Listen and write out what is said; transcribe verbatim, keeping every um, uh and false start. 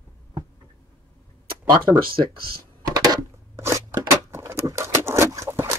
Box number six.